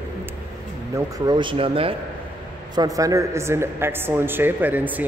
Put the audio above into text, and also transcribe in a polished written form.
No corrosion on that. Front fender is in excellent shape. I didn't see